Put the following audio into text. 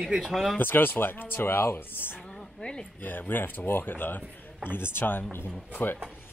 This goes for like 2 hours. Oh, really? Yeah, we don't have to walk it though. You just chime, you can quit.